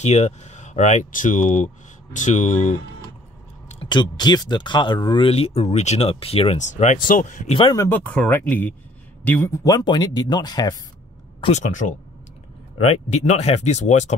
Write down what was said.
Here, right, to give the car a really original appearance, right? So if I remember correctly, the 1.8 did not have cruise control, right? Did not have this voice command.